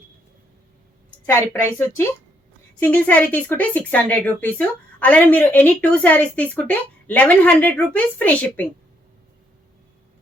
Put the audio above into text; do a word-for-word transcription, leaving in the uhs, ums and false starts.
Sari price వచ్చి single sari తీసుకుంటే six hundred rupees. అలానే మీరు ఎనీ టూ శారీస్ తీసుకుంటే eleven hundred rupees free shipping.